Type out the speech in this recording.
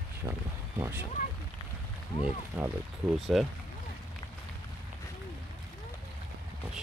ما شاء الله ما شاء الله. هذا الكوسة. ما.